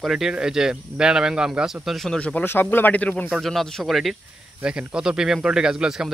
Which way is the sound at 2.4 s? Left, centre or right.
Left.